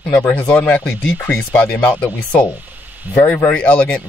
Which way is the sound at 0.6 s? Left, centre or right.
Left.